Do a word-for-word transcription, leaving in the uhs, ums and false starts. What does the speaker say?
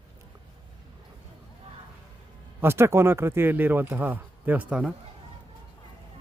ಅಷ್ಟಕೋನಾಕೃತಿಯಲ್ಲಿರುವಂತಹ ದೇವಸ್ಥಾನ.